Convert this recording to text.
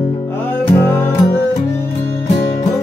I'd rather live.